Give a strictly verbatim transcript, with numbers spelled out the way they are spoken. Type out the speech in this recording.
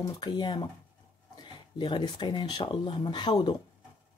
القيامة اللي غادي يسقينا ان شاء الله من حوضه.